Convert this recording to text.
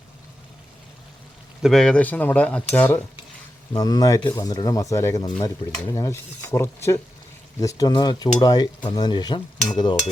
ഇതിപ്പോൾ ഏകദേശം നമ്മുടെ അച്ചാർ നന്നായിട്ട് വന്നിട്ടുണ്ട്. മസാലയൊക്കെ നന്നായിട്ട് പിടിച്ചിട്ടുണ്ട്. ഞങ്ങൾ കുറച്ച് ജസ്റ്റ് ഒന്ന് ചൂടായി വന്നതിന് ശേഷം നമുക്കിത് ഓഫ്.